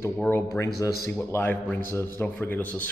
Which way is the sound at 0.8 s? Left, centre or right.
Left.